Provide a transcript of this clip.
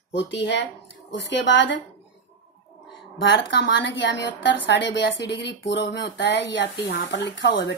होती है। उसके बाद भारत का मानक याम्योत्तर 82.5 डिग्री पूर्व में होता है, ये आपके यहाँ पर लिखा हुआ है।